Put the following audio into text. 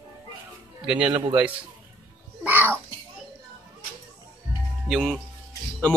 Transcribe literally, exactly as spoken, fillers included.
Ganyan lang po guys. Yung